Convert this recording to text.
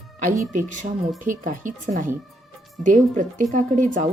आईपेक्षा मोठे काहीच नाही. देव प्रत्येकाकडे जाऊ.